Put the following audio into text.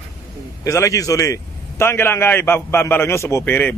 Ezalaki isolé. Tangela ngai bambala nyonso boopérer.